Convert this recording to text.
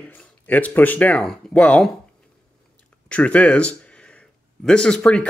It's pushed down. Well, truth is, this is pretty